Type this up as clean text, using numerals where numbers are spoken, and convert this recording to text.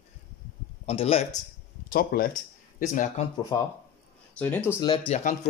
On the left, top left, this is my account profile. So you need to select the account